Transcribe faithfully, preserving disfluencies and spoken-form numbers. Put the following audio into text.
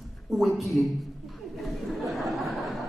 Ou épilé.